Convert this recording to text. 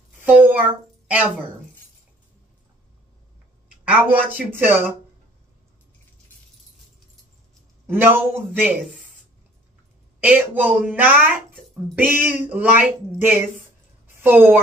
forever. I want you to know this. It will not be like this forever.